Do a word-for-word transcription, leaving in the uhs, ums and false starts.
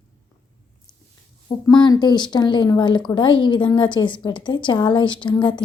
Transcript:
ఉప్మా అంటే ఇష్టం లేని వాళ్ళు కూడా ఈ విధంగా చేసి పెడితే చాలా ఇష్టంగా.